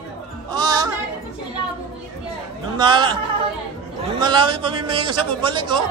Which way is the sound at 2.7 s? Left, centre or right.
Centre.